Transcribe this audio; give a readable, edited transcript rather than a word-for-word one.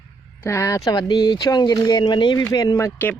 จ้าสวัสดีช่วงเย็นๆ วันนี้พี่เพนมาเก็บ